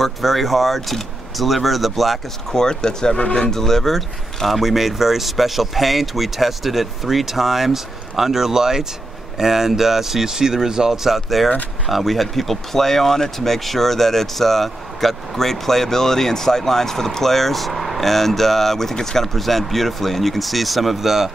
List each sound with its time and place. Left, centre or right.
0.0 s speech: centre
2.5 s speech: left; by 10.9 s centre
10.9 s speech: centre
18.0 s speech: centre
19.2 s speech: centre